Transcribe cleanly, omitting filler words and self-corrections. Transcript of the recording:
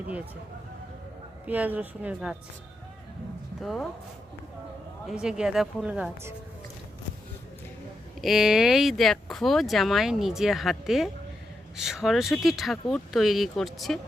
দিয়েছে পেঁয়াজ রসুনের গাছ। তো এই যে গাঁদা ফুল গাছ, এই দেখো জামাই নিজে হাতে সরস্বতী ঠাকুর তৈরি করছে।